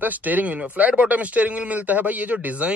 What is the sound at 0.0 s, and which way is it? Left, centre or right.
Speech, right.